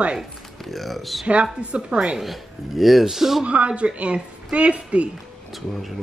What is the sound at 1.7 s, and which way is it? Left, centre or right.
Speech, right.